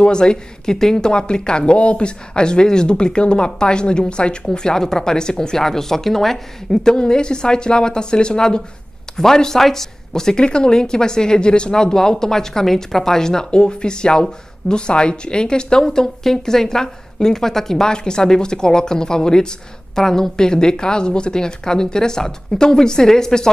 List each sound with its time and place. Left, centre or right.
0.0 s speech: left
0.7 s speech: centre
4.5 s speech: left
5.6 s a woman's voice: centre
7.0 s speech: left
10.3 s speech: left
13.5 s speech: left
15.8 s a woman's voice: centre